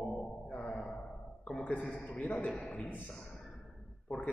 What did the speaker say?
que si estuviera deprisa, porque